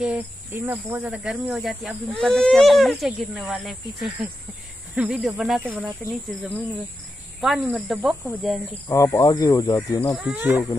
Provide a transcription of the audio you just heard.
ये दिन में बहुत ज़्यादा गर्मी हो जाती है। अभी मुकद्दस के अब नीचे गिरने वाले हैं, पीछे वीडियो बनाते बनाते नीचे ज़मीन में पानी में डबक हो जाएंगे। आप आगे हो जाती हो ना, पीछे होकर।